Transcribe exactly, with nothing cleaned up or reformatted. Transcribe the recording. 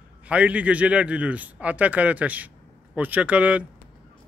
Hayırlı geceler diliyoruz. Ata Karataş. Hoşça kalın.